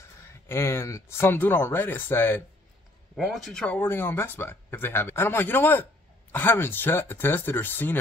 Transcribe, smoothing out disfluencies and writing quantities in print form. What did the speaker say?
And some dude on Reddit said, why don't you try ordering on Best Buy if they have it? And I'm like, you know what? I haven't tested or seen